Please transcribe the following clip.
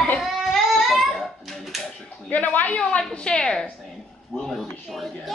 Just like that, the manufacturer cleans. Gunna, why you don't like to share? We'll never be short again.